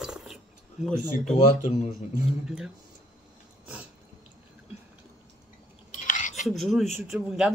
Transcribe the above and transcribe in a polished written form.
Можно Секатор нужен. Да. Суп жру еще что выглядываю.